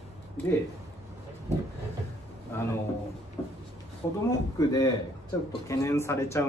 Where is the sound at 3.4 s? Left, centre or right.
Centre.